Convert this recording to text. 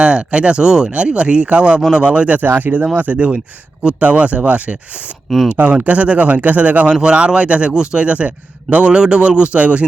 হ্যাঁ, খাইতাছুন? আরে বাড়ি খাওয়া মনে ভালো হইতাছে। আশিটা দাম আছে দেখুন, কুত্তাও আছে পাশে। খাবেন কেঁচা দেখা হইন, কেঁচা দেখা হইন, পরে আরও আইতাছে, গুস্ত আইতাছে, ডবল ডবল গুস্ত আইব।